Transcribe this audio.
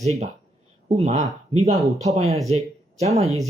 စရိတ်ပါ။ဥပမာမိဘကိုထောက်ပံ့ရတဲ့စရိတ်၊ကျန်းမာရေးစ